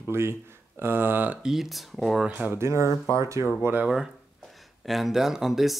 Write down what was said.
Eat or have a dinner party or whatever. And then on this